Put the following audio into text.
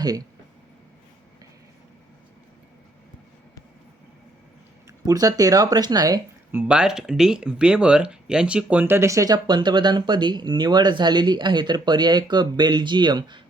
आहे. पुढचा 13वा प्रश्न आहे, बार्ट डी वेवर यांची कोणत्या देशाच्या पंतप्रधानपदी निवड झालेली आहे? तर पर्याय क बेल्जियम.